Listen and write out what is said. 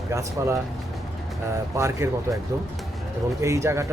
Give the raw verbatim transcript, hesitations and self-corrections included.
গাছপালা, পার্কের মতো একদম। এবং এই জায়গাটা।